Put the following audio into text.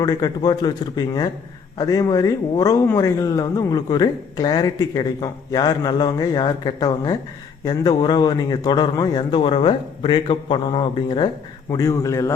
உங்களுடைய கட்டுப்பாட்டில் வச்சுருப்பீங்க. அதே மாதிரி உறவு முறைகளில் வந்து உங்களுக்கு ஒரு கிளாரிட்டி கிடைக்கும். யார் நல்லவங்க, யார் கெட்டவங்க, எந்த உறவை நீங்கள் தொடரணும், எந்த உறவை பிரேக்கப் பண்ணணும் அப்படிங்கிற முடிவுகள் எல்லாம்.